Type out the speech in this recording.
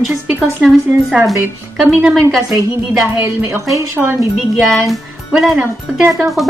Just because lang sinasabi, kami naman kasi, hindi dahil may occasion, bibigyan, wala lang. Pag tinatanong ko,